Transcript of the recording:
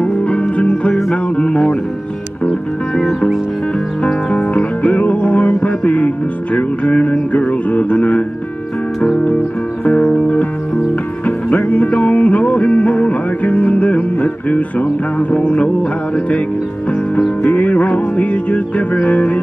Rooms and clear mountain mornings. Little warm puppies, children and girls of the night. Them that don't know him more like him than them that do sometimes won't know how to take him. He ain't wrong, he's just different.